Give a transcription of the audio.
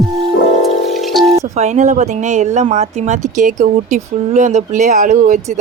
So ஃபைனலாக பார்த்தீங்கன்னா எல்லாம் மாற்றி மாற்றி கேக்கை ஊட்டி ஃபுல்லு அந்த பிள்ளைய அழுவ வச்சு.